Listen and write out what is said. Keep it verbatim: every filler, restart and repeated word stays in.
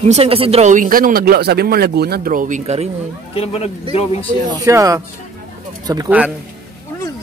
Minsan kasi drawing ka, nung nagla sabi mo Laguna, drawing ka rin eh. Kailan ba nag-drawing siya? No? Siya. Sabi ko,